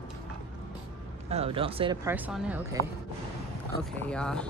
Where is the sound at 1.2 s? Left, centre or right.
Centre.